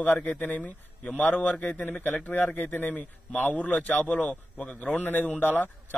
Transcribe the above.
గారికి అయితేనేమి, ఎంఆర్ఓ గారికి అయితేనేమి, కలెక్టర్ గారికి అయితేనేమి, మా ఊర్లో చాబోలో ఒక గ్రౌండ్ అనేది ఉండాలా.